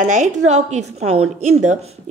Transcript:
Granite rock is found in the